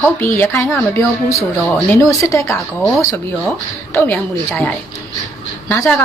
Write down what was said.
ဟုတ်ပြီရခိုင်ကမပြောဘူးဆိုတော့နင်တို့စစ်တပ်ကကောဆိုပြီးတော့တုံ့ပြန်မှုတွေကြားရတယ်။နာကြက။